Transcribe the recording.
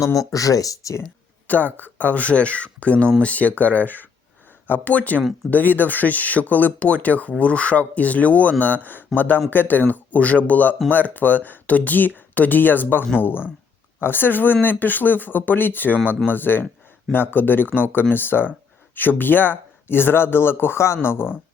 Жесті. Так, авжеж, кинув месьє Кареш. А потім, довідавшись, що коли потяг вирушав із Ліона, мадам Кеттерінг уже була мертва, тоді я збагнула. А все ж ви не пішли в поліцію, мадмозель, м'яко дорікнув комісар. Щоб я і зрадила коханого.